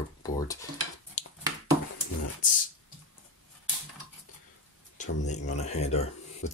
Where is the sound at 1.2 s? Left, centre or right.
Centre.